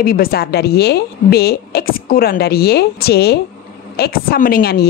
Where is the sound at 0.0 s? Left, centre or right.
Left.